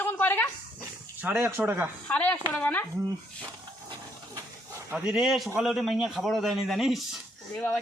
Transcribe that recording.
এখন কয় টাকা? 150 টাকা। 150 টাকা না? আজি রে সকালে উঠে মাইয়া খাবারও দেয়নি জানিস। ওরে বাবা।